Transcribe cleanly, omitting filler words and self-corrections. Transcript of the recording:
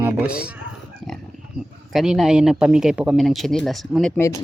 Mga boss. Yan. Kanina ay nagpamigay po kami ng tsinelas. Ngunit may